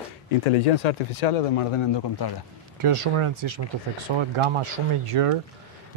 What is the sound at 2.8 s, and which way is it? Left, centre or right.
Speech, right.